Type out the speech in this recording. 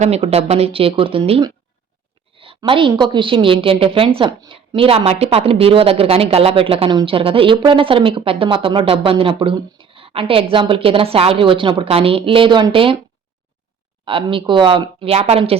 మీకు డబ్బు అనేది చేకూరుతుంది. మరి ఇంకొక విషయం ఏంటి అంటే ఫ్రెండ్స్, మీరు ఆ మట్టి పాత్రని బీరువా దగ్గర కానీ గల్లాపేటలో కానీ ఉంచారు కదా, ఎప్పుడైనా సరే మీకు పెద్ద మొత్తంలో డబ్బు అందినప్పుడు, అంటే ఎగ్జాంపుల్కి ఏదైనా శాలరీ వచ్చినప్పుడు కానీ, లేదు అంటే మీకు వ్యాపారం చేసే